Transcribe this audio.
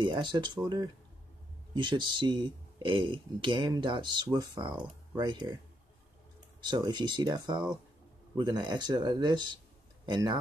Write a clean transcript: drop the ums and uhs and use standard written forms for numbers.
The assets folder, you should see a game.swift file right here. So if you see that file, we're going to exit out of this, and now